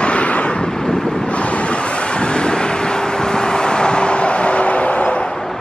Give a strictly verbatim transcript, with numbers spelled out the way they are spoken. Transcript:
(no speech)